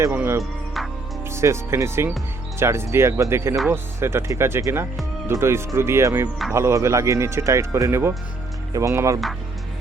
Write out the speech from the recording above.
এবং শেষ finishing charge দিয়ে একবার দেখে নেব সেটা ঠিক আছে কিনা। দুটো স্ক্রু দিয়ে আমি ভালোভাবে লাগিয়ে নিচ্ছি, টাইট করে নেব। এবং আমার